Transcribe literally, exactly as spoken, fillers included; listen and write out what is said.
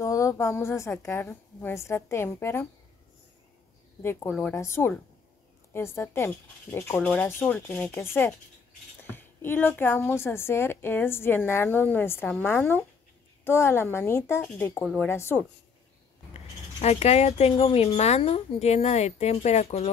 Todos vamos a sacar nuestra témpera de color azul. Esta témpera de color azul tiene que ser. Y lo que vamos a hacer es llenarnos nuestra mano, toda la manita de color azul. Acá ya tengo mi mano llena de témpera color.